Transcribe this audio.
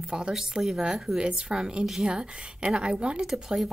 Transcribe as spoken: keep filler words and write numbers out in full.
Father Sleeva, who is from India, and I wanted to play